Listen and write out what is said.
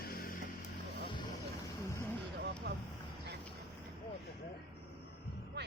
โอ้โห